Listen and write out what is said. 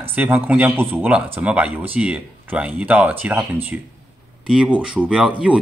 C 盘空间不足了，怎么把游戏转移到其他分区？第一步，鼠标右。